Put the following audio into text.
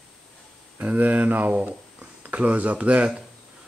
And then I will close up that.